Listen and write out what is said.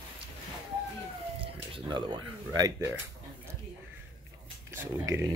There's another one right there. So we get in.